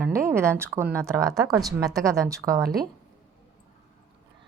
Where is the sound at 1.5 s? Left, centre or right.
Centre.